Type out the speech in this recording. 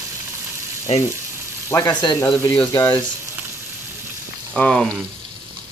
And like I said in other videos, guys,